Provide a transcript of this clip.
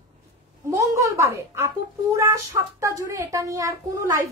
মঙ্গলবারে আপু পুরা সপ্তাহ জুড়ে এটা নিয়ে আর কোনো লাইভ।